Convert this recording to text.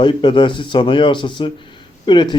Bedelsiz sanayi arsası. Üretici.